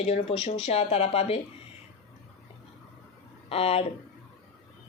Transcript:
জন্য প্রশংসা তারা পাবে। আর।